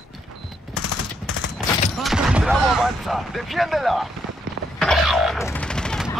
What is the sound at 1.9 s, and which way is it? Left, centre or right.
Speech, centre.